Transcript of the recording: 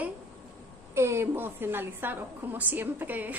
Emocionalizaros, como siempre.